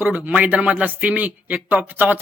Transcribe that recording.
मैदानामधला semi एक टॉपचा होता.